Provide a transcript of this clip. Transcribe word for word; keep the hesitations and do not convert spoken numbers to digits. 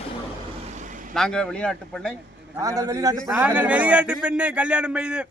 நாங்கள் வெளிநாட்டு பெண்ணை நாங்கள் வெளிநாட்டு நாங்கள் வெளிநாட்டு பெண்ணை கல்யாணம் செய்து.